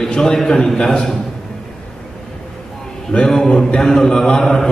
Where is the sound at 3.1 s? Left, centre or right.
Centre.